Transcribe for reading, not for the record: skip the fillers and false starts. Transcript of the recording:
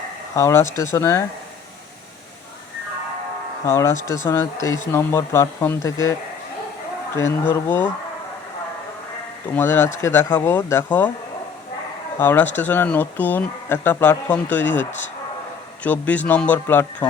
হাওড়া স্টেশনে 23 নম্বর প্ল্যাটফর্ম থেকে ট্রেন ধরবো। তোমাদের আজকে দেখাবো। দেখো, হাওড়া স্টেশনে নতুন একটা প্ল্যাটফর্ম তৈরি হচ্ছে, 24 নম্বর প্ল্যাটফর্ম।